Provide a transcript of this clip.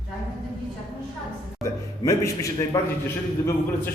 My byśmy się najbardziej cieszyli, gdyby w ogóle coś